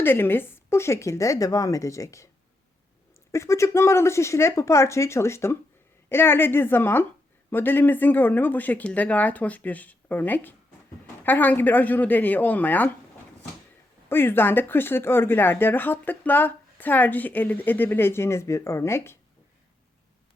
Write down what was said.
Modelimiz bu şekilde devam edecek. 3,5 numaralı şiş ile bu parçayı çalıştım. İlerlediği zaman modelimizin görünümü bu şekilde, gayet hoş bir örnek. Herhangi bir ajuru deliği olmayan, bu yüzden de kışlık örgülerde rahatlıkla tercih edebileceğiniz bir örnek.